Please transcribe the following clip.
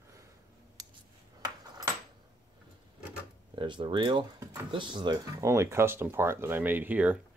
There's the reel. This is the only custom part that I made here.